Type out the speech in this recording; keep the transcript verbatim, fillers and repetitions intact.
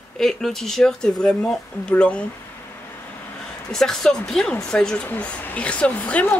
Et le t-shirt est vraiment blanc. Et ça ressort bien en fait, je trouve. Il ressort vraiment.